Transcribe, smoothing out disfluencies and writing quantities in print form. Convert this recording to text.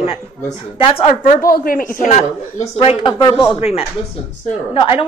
Listen. That's our verbal agreement. You cannot break a verbal agreement. Listen, Sarah. No, I don't.